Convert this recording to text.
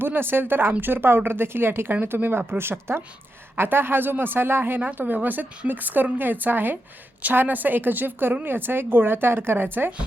नसेल तर आमचूर पावडर देखील या ठिकाणी तुम्ही वापरू शकता. आता हा जो मसाला आहे ना तो व्यवस्थित मिक्स करून घ्यायचा आहे. छान असं एकजीव करून याचा एक गोळा तयार करायचा आहे.